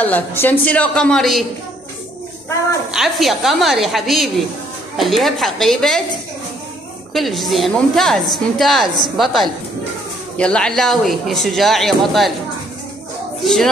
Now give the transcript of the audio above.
يلا شمسي لو قمري؟ قمري. عافية قمري حبيبي، خليها بحقيبة. كلش زين، ممتاز ممتاز بطل. يلا علاوي يا شجاع يا بطل. شنو؟